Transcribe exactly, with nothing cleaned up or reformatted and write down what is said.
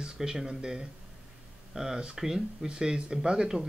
Question on the uh, screen, which says a bucket of